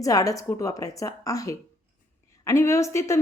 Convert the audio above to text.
जाडच कूट वापरायचा आहे आणि व्यवस्थित.